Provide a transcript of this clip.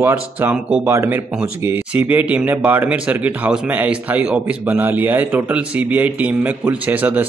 शाम को बाड़मेर पहुंच गए। सीबीआई टीम ने बाड़मेर सर्किट हाउस में अस्थायी ऑफिस बना लिया है। Total CBI team में कुल 6 सदस्य।